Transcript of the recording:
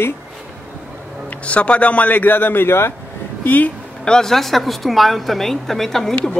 Só para dar uma alegrada melhor. E elas já se acostumaram também tá muito bom.